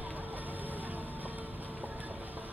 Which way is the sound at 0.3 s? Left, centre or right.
Right.